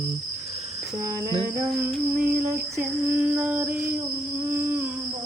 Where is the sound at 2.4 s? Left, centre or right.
Centre.